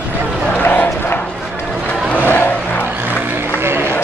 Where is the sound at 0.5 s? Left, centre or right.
Left.